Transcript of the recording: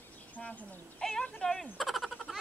Hwan so no? Hey, Auntie Doreen.